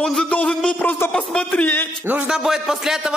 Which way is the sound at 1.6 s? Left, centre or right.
Left.